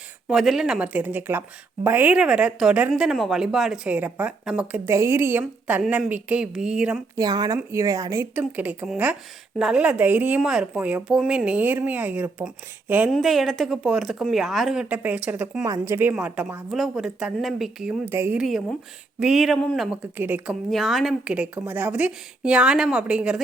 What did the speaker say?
முதல்ல நம்ம தெரிஞ்சுக்கலாம். பைரவரை தொடர்ந்து நம்ம வழிபாடு செய்கிறப்ப நமக்கு தைரியம், தன்னம்பிக்கை, வீரம், ஞானம் இவை அனைத்தும் கிடைக்குங்க. நல்ல தைரியமாக இருப்போம், எப்போவுமே நேர்மையாக இருப்போம். எந்த இடத்துக்கு போகிறதுக்கும் யாருக்கிட்ட பேசுகிறதுக்கும் அஞ்சவே மாட்டோம். அவ்வளோ ஒரு தன்னம்பிக்கையும் தைரியமும் வீரமும் நமக்கு கிடைக்கும், ஞானம் கிடைக்கும். அதாவது ஞானம் அப்படிங்கிறது.